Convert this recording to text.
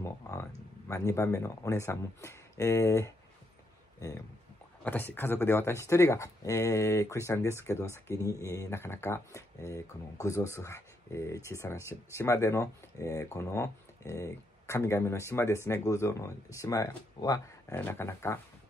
も、まあ、2番目のお姉さんも、私、家族で私一人が、クリスチャンですけど、先に、なかなか、この偶像崇拝、小さな島での、この、神々の島ですね、偶像の島は、なかなか。